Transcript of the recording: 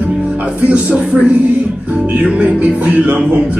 I feel so free. You make me feel I'm home.